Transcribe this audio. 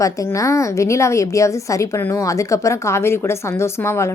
பார்த்தீங்கன்னா வெண்ணிலாவை எப்படியாவது சரி பண்ணணும், அதுக்கப்புறம் காவேரி கூட சந்தோஷமாக வாழணும்.